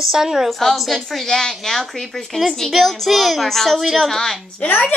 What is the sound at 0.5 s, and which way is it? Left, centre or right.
A child's voice, centre.